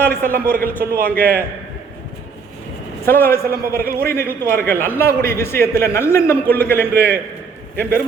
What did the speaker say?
அலைஹி வஸல்லம் அவர்கள் சொல்லுவாங்க. ஸல்லல்லாஹு அலைஹி வஸல்லம் அவர்கள் உரை நிகழ்த்துவார்கள், அல்லாஹ்வுடைய விஷயத்தில் நல்லெண்ணம் கொள்ளுங்கள் என்று. என்.